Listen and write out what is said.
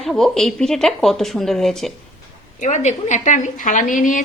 দেখাবো এই পিঠেটা কত সুন্দর হয়েছে। এবার দেখুন একটা আমি থালা নিয়ে।